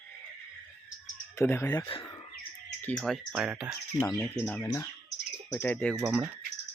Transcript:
তো দেখা যাক কি হয়, পায়রাটা নামে কি নামে না, ওইটাই দেখবো আমরা।